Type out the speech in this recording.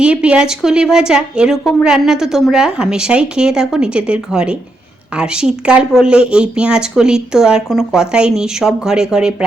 দিয়ে পেঁয়াজ কলি ভাজা, এরকম রান্না তো তোমরা হামেশাই খেয়ে থাকো নিজেদের ঘরে। আর শীতকাল পড়লে এই পেঁয়াজ কলির তো আর কোনো কথাই নেই, সব ঘরে ঘরে।